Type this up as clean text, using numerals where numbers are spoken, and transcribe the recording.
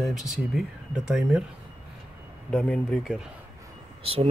MCCB, the timer, the main breaker. So